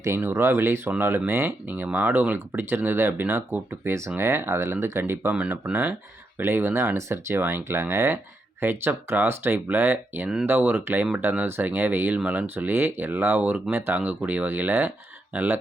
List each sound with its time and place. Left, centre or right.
0.3 s speech: right
4.2 s speech: right
5.3 s speech: right
6.3 s speech: right
6.9 s speech: right
7.3 s speech: right
8.6 s speech: right
9.6 s speech: right
14.0 s speech: right
15.3 s speech: right